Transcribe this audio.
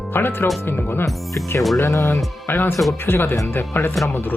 팔레트라고 써 있는 거는 이렇게 원래는 빨간색으로 표시가 되는데 팔레트를 한번.